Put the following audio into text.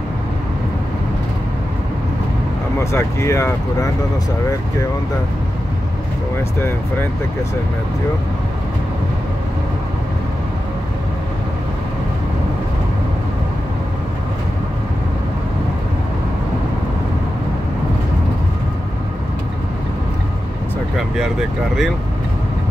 Vamos aquí apurándonos a ver qué onda con este de enfrente que se metió. Vamos a cambiar de carril.